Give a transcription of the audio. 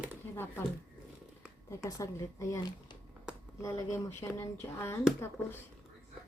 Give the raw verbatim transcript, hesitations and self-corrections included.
Hirapan. Teka saglit. Ayan. Ilalagay mo siya nandyan. Tapos,